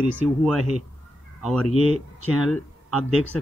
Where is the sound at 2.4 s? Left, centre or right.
Centre.